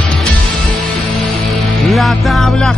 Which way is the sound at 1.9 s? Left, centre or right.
Centre.